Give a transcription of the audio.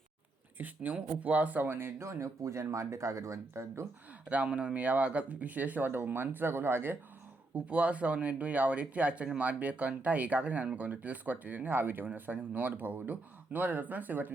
ಇಷ್ಟು ನೀವು ಉಪವಾಸವನ್ನಿದ್ದು ನೀವು ಪೂಜೆಯನ್ನು ಮಾಡಬೇಕಾಗಿರುವಂಥದ್ದು. ರಾಮನವಮಿ ಯಾವಾಗ ವಿಶೇಷವಾದ ಮಂತ್ರಗಳು ಹಾಗೆ ಉಪವಾಸವನ್ನು ಇದ್ದು ಯಾವ ರೀತಿ ಆಚರಣೆ ಮಾಡಬೇಕಂತ ಈಗಾಗಲೇ ನಾನು ನಿಮಗೊಂದು ತಿಳಿಸ್ಕೊಟ್ಟಿದ್ದೀನಿ. ಆ ವಿಡಿಯೋವನ್ನು ಸಹ ನೀವು ನೋಡಬಹುದು. ನೋಡಿದ್ರೆ ಫ್ರೆಂಡ್ಸ್, ಇವತ್ತಿನ.